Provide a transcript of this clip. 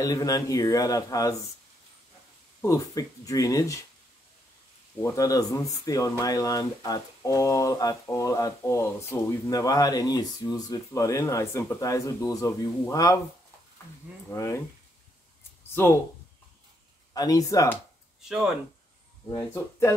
I live in an area that has perfect drainage. Water doesn't stay on my land at all, at all, at all. So we've never had any issues with flooding. I sympathize with those of you who have. Right? So, Aneisa. Sean. Right. So tell